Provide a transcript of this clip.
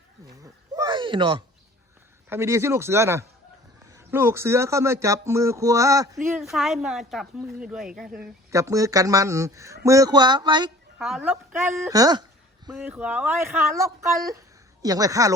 ว้ยเนาะ ทำดีๆสิลูกเสือนะ ลูกเสือเข้ามาจับมือขวา ยื่นซ้ายมาจับมือด้วยกัน จับมือกันมัน มือขวาไว้ ขาลบกัน ฮะ มือขวาไว้ขาลบกัน ยังไว้ค่า